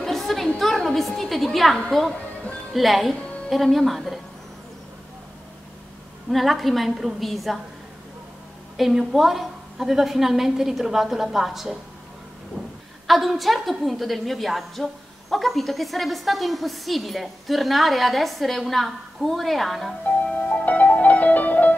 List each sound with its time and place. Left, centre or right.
0.0 s a sound: centre
0.6 s music: centre
1.9 s a woman's voice: centre
6.3 s a woman's voice: centre
8.7 s a woman's voice: centre
13.0 s a woman's voice: centre
20.1 s music: left